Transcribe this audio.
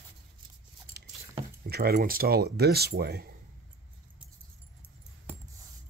And try to install it this way,